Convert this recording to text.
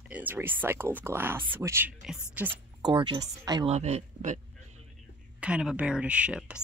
Is recycled glass, which is just gorgeous. I love it, but kind of a bear to ship.